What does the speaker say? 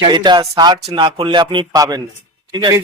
এটা সার্চ না করলে আপনি পাবেন না, ঠিক আছে।